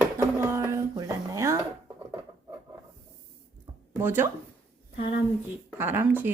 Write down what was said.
어떤 걸 골랐나요? 뭐죠? 다람쥐. 다람쥐.